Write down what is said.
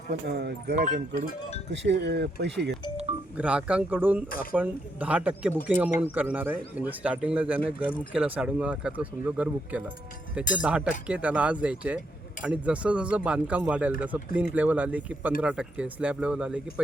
पण ग्राहकांकडून कसे पैसे घ्या? ग्राहकांकडून आपण 10% बुकिंग अमाऊंट करणार आहे. म्हणजे स्टार्टिंगला ज्याने घर बुक केलं, 9.5 लाखाचं समजा घर बुक केलं, त्याचे 10% त्याला आज द्यायचे आहे. आणि जसं जसं बांधकाम वाढेल, जसं प्लिंथ लेवल आली की 15%, स्लॅब लेवल आली की.